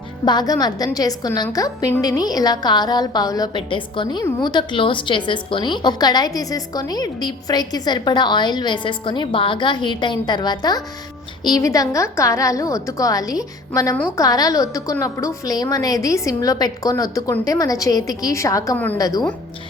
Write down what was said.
బాగా మర్దన చేసుకున్నాక పిండిని ఇలా కారాల పావులో పెట్టేసుకొని మూత క్లోజ్ చేసేసుకొని ఒక కడాయి తీసేసుకొని డీప్ ఫ్రైకి సరిపడా ఆయిల్ వేసేసుకొని బాగా హీట్ అయిన తర్వాత ఈ విధంగా కారాలు ఒత్తుకోవాలి. మనము కారాలు ఒత్తుకున్నప్పుడు ఫ్లేమ్ అనేది సిమ్లో పెట్టుకొని ఒత్తుకుంటే మన చేతికి శాకం ఉండదు.